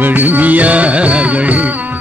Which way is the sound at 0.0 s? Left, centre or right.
Right.